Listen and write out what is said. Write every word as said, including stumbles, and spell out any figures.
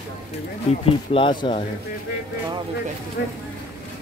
P P Plaza here.